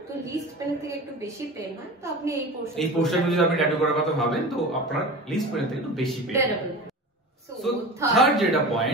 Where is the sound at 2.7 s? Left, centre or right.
Centre.